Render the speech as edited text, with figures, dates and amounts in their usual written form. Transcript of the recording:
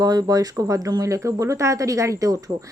বয়স্ক ভদ্রমহিলাকেও বললো তাড়াতাড়ি গাড়িতে ওঠো।